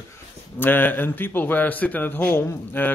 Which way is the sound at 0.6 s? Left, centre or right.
Left.